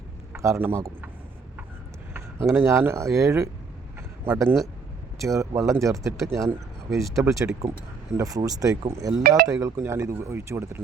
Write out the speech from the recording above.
കാരണമാകും. അങ്ങനെ ഞാൻ 7 മടങ്ങ് വെള്ളം ചേർത്തിട്ട് ഞാൻ വെജിറ്റബിൾ ചെടിക്കും എന്റെ ഫ്രൂട്ട്സ് തൈക്കും എല്ലാ തൈകൾക്കും ഞാനിത് ഒഴിച്ചു കൊടുത്തിട്ടുണ്ട്.